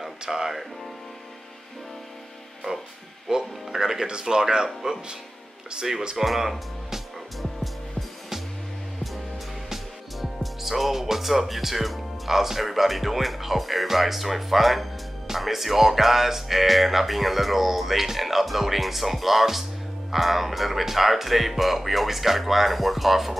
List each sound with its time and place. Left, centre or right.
0.3 s speech: centre
3.3 s speech: right
6.2 s speech: centre
10.4 s speech: centre